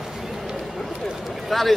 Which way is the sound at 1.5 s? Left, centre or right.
Centre.